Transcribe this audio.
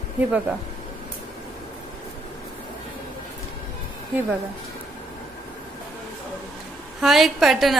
हे बघा, हे बघा, हा एक पॅटर्न.